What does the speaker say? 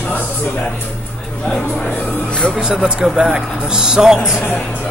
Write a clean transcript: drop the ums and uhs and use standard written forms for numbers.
Kobe said, let's go back. The salt.